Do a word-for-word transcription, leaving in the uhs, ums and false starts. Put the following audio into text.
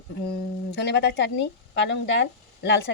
ধনে পাতার চাটনি, পালং ডাল, লাল শাক।